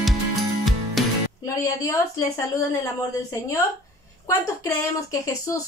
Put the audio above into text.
Gloria a Dios, les saludo en el amor del Señor. ¿Cuántos creemos que Jesús